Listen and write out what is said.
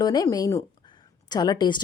Main చాలా taste.